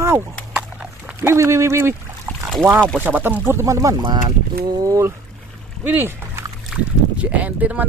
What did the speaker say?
Wih, wih, wih, wih, wih. Wow, pesawat tempur teman-teman, mantul. Wih, JNT teman.